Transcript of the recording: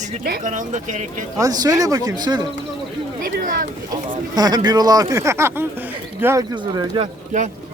YouTube kanalında seyredeceğiz. Hadi söyle bakayım, söyle. Ne bir abi? Birol abi. Gel kız buraya, gel gel.